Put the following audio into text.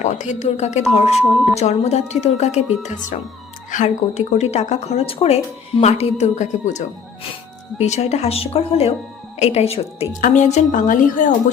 পথের দুর্গাকে ধর্ষণ, জন্মদাত্রী দুর্গাকে বৃদ্ধাশ্রম, আর কোটি কোটি টাকা খরচ করে মাটির দুর্গাকে পুজো। বিষয়টা হাস্যকর হলেও এটাই সত্যি। আমি একজন বাঙালি হয়ে অবশ্যই।